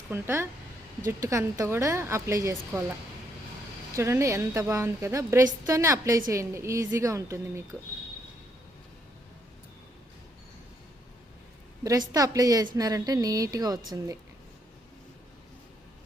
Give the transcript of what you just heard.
చేసుకుంటా జుట్టుకంతా కూడా అప్లై చేసుకోవాలి. చూడండి ఎంత బాగుంది కదా. బ్రష్తోనే అప్లై చేయండి, ఈజీగా ఉంటుంది మీకు. బ్రష్తో అప్లై చేసినారంటే నీట్గా వచ్చింది.